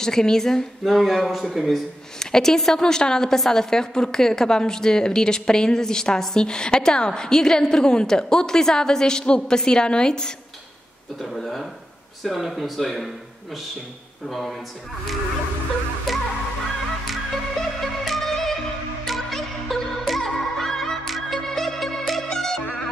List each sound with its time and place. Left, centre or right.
0.0 s a woman's voice: centre
0.8 s speech: centre
2.1 s a woman's voice: centre
11.1 s speech: centre
16.1 s music: centre